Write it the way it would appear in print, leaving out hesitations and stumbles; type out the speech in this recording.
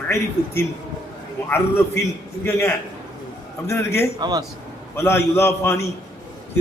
மஅரிஃபத்தின் முஅர்ரஃபின் எங்கங்க அப்படிதானே இருக்கு? ஆமா. வலா யுதாஃபானி.